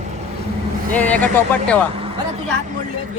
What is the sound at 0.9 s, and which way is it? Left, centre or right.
Speech, centre.